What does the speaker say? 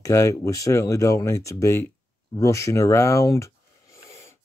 Okay, we certainly don't need to be rushing around.